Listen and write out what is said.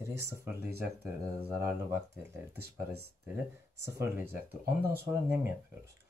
Sıfırlayacaktır. Zararlı bakterileri, dış parazitleri sıfırlayacaktır. Ondan sonra nem yapıyoruz.